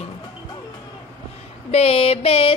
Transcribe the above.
B, B.